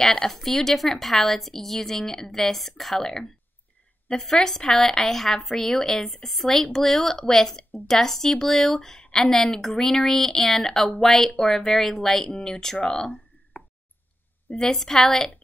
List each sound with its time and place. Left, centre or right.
0.0 s speech: centre
14.6 s speech: centre